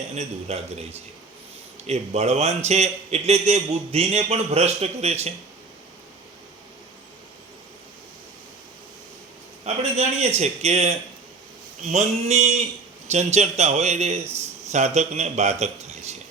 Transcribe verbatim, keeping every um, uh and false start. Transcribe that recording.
અને દુરાગ્રહી છે. એ બળવાન છે એટલે તે બુદ્ધિને પણ ભ્રષ્ટ કરે છે. આપણે જાણીએ છીએ કે મનની ચંચળતા હોય એટલે સાધકને બાધક થાય છે.